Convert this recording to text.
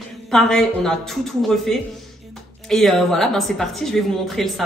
Pareil, on a tout, tout refait. Et voilà, ben c'est parti, je vais vous montrer le salon.